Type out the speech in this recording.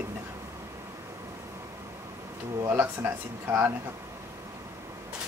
นะครับ ตัวลักษณะสินค้านะครับ